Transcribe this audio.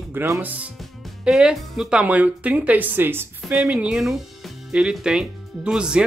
Gramas. E no tamanho 36 feminino, ele tem 200.